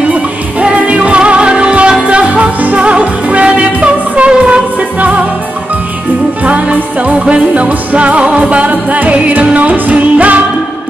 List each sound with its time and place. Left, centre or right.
0.1 s music: right
6.4 s music: right